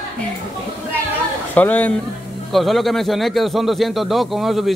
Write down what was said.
Con solo que mencioné que son 202, con eso.